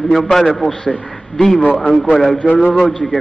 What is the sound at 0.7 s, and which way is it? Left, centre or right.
Speech, left.